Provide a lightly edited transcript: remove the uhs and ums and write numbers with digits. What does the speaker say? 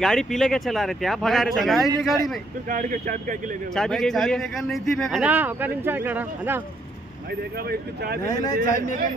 गाड़ी पी लेके चला रहे थे आप, भगा रहे थे? चलाई नहीं गाड़ी में। फिर गाड़ी के चाबी का ले गए? चाबी के लिए नहीं थी मैं। అన్నా, ఒక నిమిషం ఇక్కడ అన్నా. मैं देखा भाई, इसकी चाबी। नहीं, चाबी।